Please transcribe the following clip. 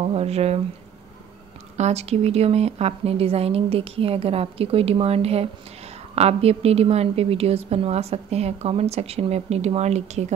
और आज की वीडियो में आपने डिज़ाइनिंग देखी है। अगर आपकी कोई डिमांड है, आप भी अपनी डिमांड पे वीडियोस बनवा सकते हैं। कमेंट सेक्शन में अपनी डिमांड लिखिएगा।